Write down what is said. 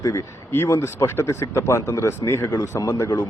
ಈ ಒಂದು ಸ್ಪಷ್ಟತೆ ಸಿಕ್ತಪ್ಪ ಅಂತಂದ್ರೆ ಸ್ನೇಹಗಳು, ಸಂಬಂಧಗಳು.